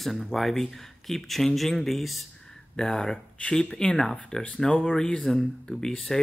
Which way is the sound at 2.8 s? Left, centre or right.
Centre.